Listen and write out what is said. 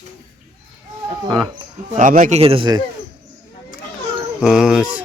আবার কি খেতেছে? আচ্ছা।